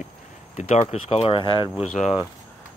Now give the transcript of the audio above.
The darkest color I had was